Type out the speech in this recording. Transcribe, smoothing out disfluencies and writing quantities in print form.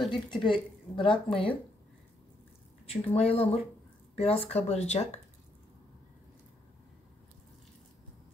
Dip dibe bırakmayın. Çünkü mayalı hamur biraz kabaracak.